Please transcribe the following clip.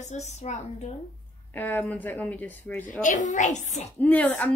Is this round done? One sec, let me just raise it up. Erase it! Nearly, I'm